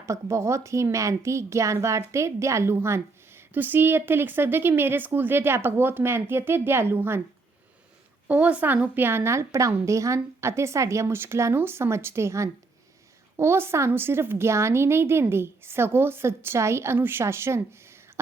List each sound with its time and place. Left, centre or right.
0.0 s a woman's voice: right
8.3 s a woman's voice: centre